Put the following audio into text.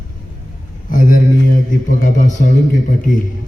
आदरणीय दीपक आबा साळुंके पाटील.